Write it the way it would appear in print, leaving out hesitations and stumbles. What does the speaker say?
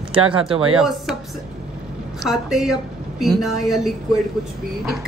क्या खाते हो भाई आप? सबसे खाते या पीना या लिक्विड कुछ भी।